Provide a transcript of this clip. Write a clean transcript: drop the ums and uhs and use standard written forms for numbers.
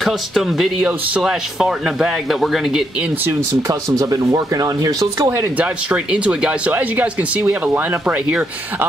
Custom video slash fart in a bag that we're going to get into and some customs I've been working on here. So let's go ahead and dive straight into it, guys. So as you guys can see, we have a lineup right here.